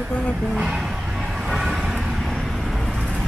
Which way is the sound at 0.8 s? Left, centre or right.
Centre.